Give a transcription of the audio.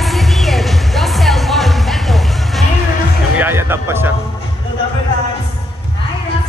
City, Russell Marmeto. Yung yaya pa siya. Hi, Russell.